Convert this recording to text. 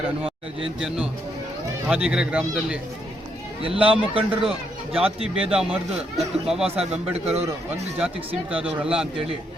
ಜಯಂತಿಯನ್ನು ಹಾದಿಗೆರೆ ಗ್ರಾಮದಲ್ಲಿ ಎಲ್ಲ ಮುಖಂಡರು ಜಾತಿ ಭೇದ ಮರೆದು ಡಾಕ್ಟರ್ ಬಾಬಾ ಸಾಹೇಬ್ ಅಂಬೇಡ್ಕರ್ ಅವರು ಒಂದು ಜಾತಿಗೆ ಸೀಮಿತ ಆದವರಲ್ಲ ಅಂತೇಳಿ.